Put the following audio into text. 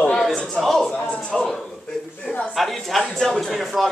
It's a toad. It's a toad. How do you tell between a frog